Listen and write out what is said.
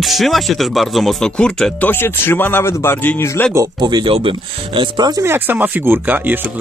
Trzyma się też bardzo mocno, kurczę, to się trzyma nawet bardziej niż Lego, powiedziałbym. Sprawdźmy, jak sama figurka, jeszcze.